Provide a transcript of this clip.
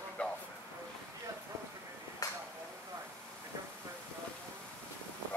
Dolphin. He has pros come in his shop all the time. They come to play the cardboard.